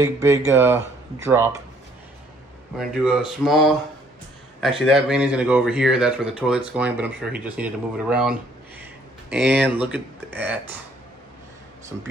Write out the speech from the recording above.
Big drop. We're gonna do a small, actually that vanity's gonna go over here. That's where the toilet's going, but I'm sure he just needed to move it around. And look at that. Some